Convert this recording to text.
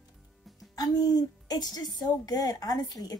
I mean, it's just so good. Honestly,